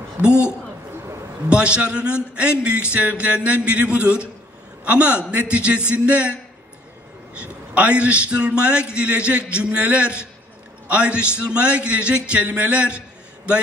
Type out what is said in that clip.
Bu başarının en büyük sebeplerinden biri budur. Ama neticesinde ayrıştırılmaya gidilecek cümleler, ayrıştırmaya gidecek kelimeler ve